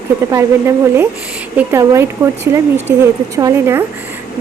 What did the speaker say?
খেতে পারবেন না বলে একটু অ্যাভয়েড করছিল, মিষ্টি যেহেতু চলে না।